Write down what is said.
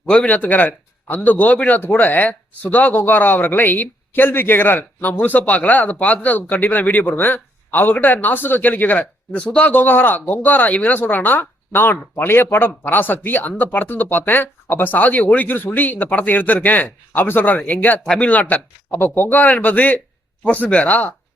கோபிநாத். அந்த கோபிநாத் கூட சுதா கொங்காரா அவர்களை கேள்வி கேட்கிறார். நான் முழுசா பார்க்கல, அதை பார்த்துட்டு அது கண்டிப்பா நான் வீடியோ போடுவேன். அவர்கிட்ட நாசுக்கா கேள்வி கேட்கிறார். இந்த சுதா கொங்காரா இவங்க என்ன சொல்றாங்கன்னா, நான் பழைய படம் பராசக்தி அந்த படத்துல இருந்து பார்த்தேன், அப்ப சாதியை ஒழிக்கணும்னு சொல்லி இந்த படத்தை எடுத்திருக்கேன் அப்படின்னு சொல்றாரு. எங்க தமிழ்நாட்டை. அப்ப கொங்காரா என்பது புருஷன் பேரா?